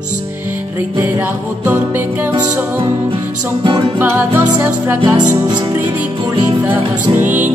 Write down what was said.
Reitera o torpe que eu son, son culpa dos seus fracasos, ridiculiza as miñas.